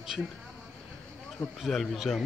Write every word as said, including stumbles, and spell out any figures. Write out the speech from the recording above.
İçin çok güzel bir cami.